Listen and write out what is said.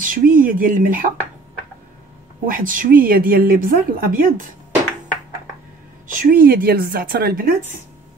شوية ديال الملحة، واحد شوية ديال الابزار الأبيض، شوية ديال الزعتر البنات.